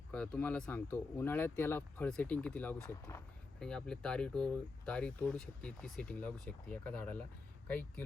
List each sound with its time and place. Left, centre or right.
0.1 s speech: centre